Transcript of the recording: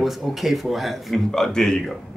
Was okay for a half. There you go.